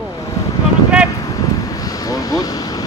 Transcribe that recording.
All good.